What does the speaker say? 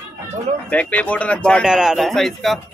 Back पे border अच्छा border आ रहा है साइज का।